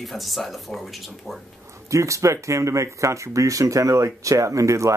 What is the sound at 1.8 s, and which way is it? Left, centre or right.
Speech, right.